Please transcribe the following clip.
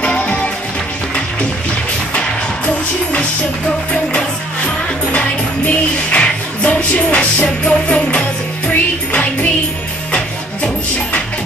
Don't you wish your girlfriend was hot like me? Don't you wish your girlfriend was a freak like me? Don't you?